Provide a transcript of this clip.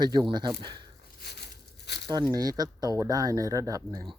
พยุงนะครับ ต้นนี้ก็โตได้ในระดับหนึ่ง